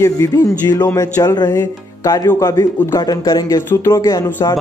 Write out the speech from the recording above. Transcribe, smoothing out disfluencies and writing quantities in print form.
के विभिन्न जिलों में चल रहे कार्यों का भी उद्घाटन करेंगे। सूत्रों के अनुसार।